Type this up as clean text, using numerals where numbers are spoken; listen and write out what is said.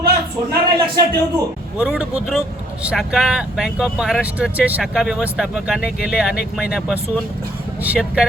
तुला सोडणार नाही, लक्षात ठेव तू. वरुड बुद्रुक शाखा बँक ऑफ महाराष्ट्राचे शाखा व्यवस्थापकाने गेले अनेक महिन्यापासून शेतकऱ्या.